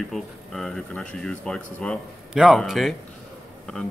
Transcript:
People who can actually use bikes as well. Yeah, okay. And